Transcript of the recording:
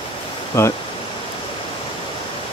But.